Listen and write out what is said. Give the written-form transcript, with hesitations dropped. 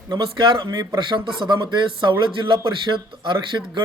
नमस्कार, मी प्रशांत सदामते, सावळज जिल्हा परिषद आरक्षित गट.